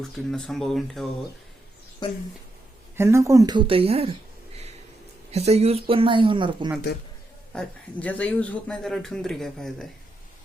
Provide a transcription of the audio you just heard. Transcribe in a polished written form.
गोष्टींना सांभाळून ठेवावं, पण ह्यांना कोण ठेवतं यार? ह्याचा यूज पण नाही होणार पुन्हा. तर ज्याचा यूज होत नाही त्याला ठेवून तरी काय फायदा आहे?